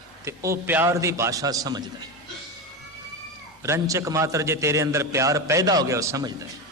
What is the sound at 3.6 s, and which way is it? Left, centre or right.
A man's voice, centre.